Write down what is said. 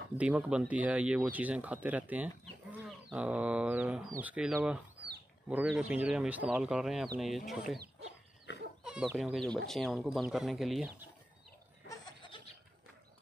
दीमक बनती है, ये वो चीज़ें खाते रहते हैं। और उसके अलावा मुर्गे के पिंजरे हम इस्तेमाल कर रहे हैं अपने ये छोटे बकरियों के जो बच्चे हैं उनको बंद करने के लिए।